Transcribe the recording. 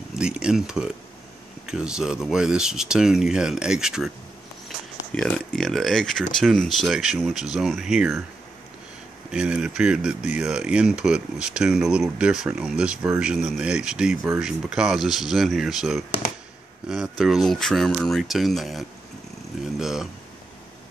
The input, because the way this was tuned, you had an extra tuning section, which is on here, and it appeared that the input was tuned a little different on this version than the HD version because this is in here. So I threw a little trimmer and retuned that, and